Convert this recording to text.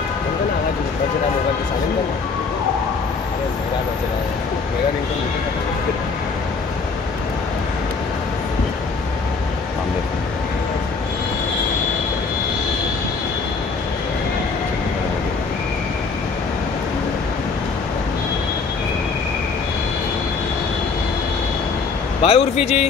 बंद करना, आवाज बज रहा है मोबाइल पे, साइलेंट करना। अरे मेरा बज रहा है, मेरा रिंगटोन मुझे पता है। Bye Urfi ji.